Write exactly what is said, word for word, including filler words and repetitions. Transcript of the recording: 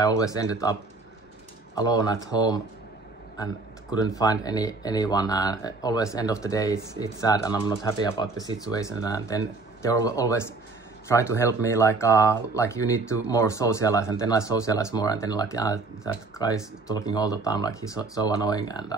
I always ended up alone at home and couldn't find any anyone, and always end of the day it's, it's sad and I'm not happy about the situation. And then they always try to help me, like uh, like you need to more socialize, and then I socialize more, and then like uh, that guy's talking all the time, like he's so, so annoying, and. Uh,